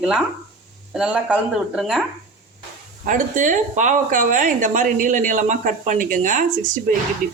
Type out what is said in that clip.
நல்லா கலந்து விட்டுருங்க. அடுத்து பாவக்காவை இந்த மாதிரி நீள நீளமாக கட் பண்ணிக்கோங்க. 65க்கு இப்படி.